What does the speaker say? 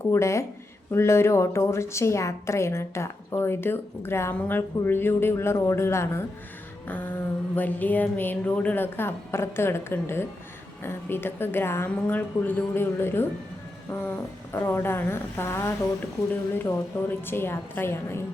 കൂടെ ഉള്ള ഒരു ഓട്ടോറിക്ഷ യാത്രയാണ് കേട്ടോ. അപ്പോൾ ഇത് ഗ്രാമങ്ങൾക്കുള്ളിലൂടെയുള്ള റോഡുകളാണ്. വലിയ മെയിൻ റോഡുകളൊക്കെ അപ്പുറത്ത് കിടക്കുന്നുണ്ട്. അപ്പോൾ ഇതൊക്കെ ഗ്രാമങ്ങൾക്കുള്ളിലൂടെയുള്ളൊരു റോഡാണ്. അപ്പോൾ ആ റോഡിൽ കൂടെയുള്ളൊരു ഓട്ടോറിക്ഷ യാത്രയാണ്.